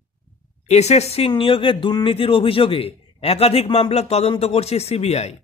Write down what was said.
SSC নিয়োগে দুর্নীতির অভিযোগে একাধিক মামলার তদন্ত করছে সিবিআই।